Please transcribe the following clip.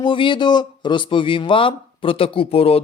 Відео розповім вам про таку породу.